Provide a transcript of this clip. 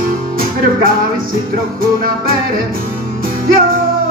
Do kávy si trochu naberem, jo.